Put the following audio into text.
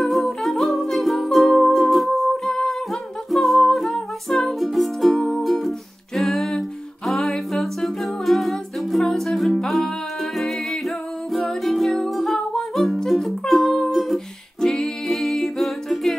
And all neighborhood, there on the corner I silently stood. J, I felt so blue as the crowds went by. Nobody knew how I wanted to cry. G, but.